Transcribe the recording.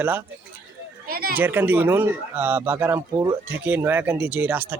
জেলা জেরকান্দি ইউনিয়ন বাগারামপুর থেকে নয়াকান্দি যে রাস্তা।